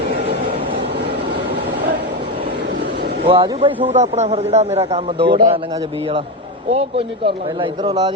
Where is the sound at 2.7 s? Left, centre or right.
Right.